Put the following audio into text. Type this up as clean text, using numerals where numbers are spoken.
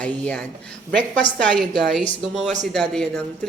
Ayan. Breakfast tayo, guys. Gumawa si Daddy yan ng